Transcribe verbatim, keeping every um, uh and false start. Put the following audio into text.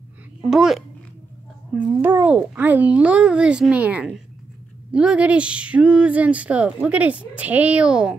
But, bro, I love this man. Look at his shoes and stuff. Look at his tail.